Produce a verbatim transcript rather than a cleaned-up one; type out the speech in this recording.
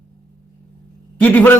কি ডিফারেন্স?